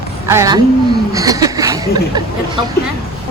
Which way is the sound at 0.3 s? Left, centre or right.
Centre.